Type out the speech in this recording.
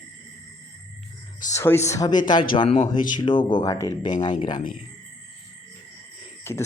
শৈশবে তার জন্ম হয়েছিল গোঘাটের বেঙ্গাই গ্রামে, কিন্তু।